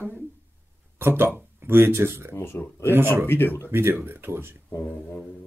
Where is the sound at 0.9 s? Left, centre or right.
Right.